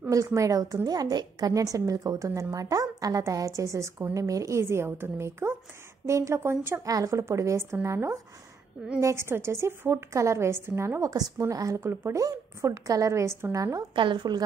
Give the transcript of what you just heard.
Milk made అవుతుంది, అంటే condensed milk అవుతుంది అనమాట. అలా తయారు చేసేసుకోండి మీరు, ఈజీ అవుతుంది మీకు. దీంట్లో కొంచెం యాలకుల పొడి వేస్తున్నాను. నెక్స్ట్ వచ్చేసి ఫుడ్ కలర్ వేస్తున్నాను. ఒక స్పూన్ యాలకుల పొడి, ఫుడ్ కలర్ వేస్తున్నాను. కలర్ఫుల్గా.